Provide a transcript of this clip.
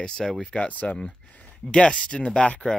So we've got some guest in the background.